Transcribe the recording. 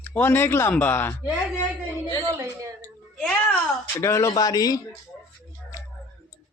অনেক লম্বা। এটা হলো বাড়ি।